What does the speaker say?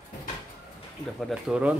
Udah pada turun.